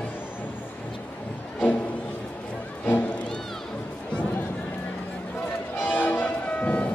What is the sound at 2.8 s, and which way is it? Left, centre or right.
Music, left.